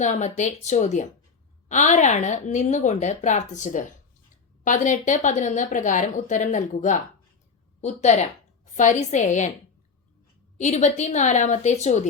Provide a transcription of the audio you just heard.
മൂന്നാമത്തെ ചോദ്യം, ആരാണ് നിന്നുകൊണ്ട് പ്രാർത്ഥിച്ചത്? 18:11 പ്രകാരം ഉത്തരം നൽകുക. ഉത്തരം ഫരിസേയൻ. 24-ാമത്തെ ചോദ്യം.